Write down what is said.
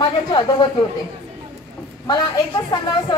समाजाची अधोगती होते. मला एकच सांगावं.